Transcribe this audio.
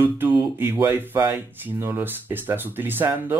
Bluetooth y Wi-Fi si no los estás utilizando.